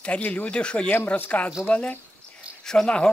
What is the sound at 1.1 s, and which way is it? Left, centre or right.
Speech, left.